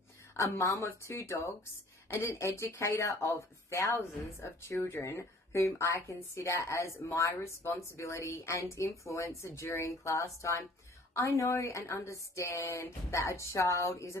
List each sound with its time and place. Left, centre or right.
0.4 s speech: left
2.1 s speech: left